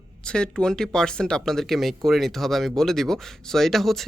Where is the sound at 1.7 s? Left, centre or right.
Centre.